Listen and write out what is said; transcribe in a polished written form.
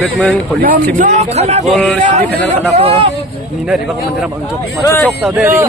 Ming police team-ni football semi final kal·ako nina re·bagipa manderang bang·jok. Matchotjok da·ode.